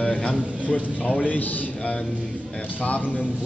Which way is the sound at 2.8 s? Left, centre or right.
Left.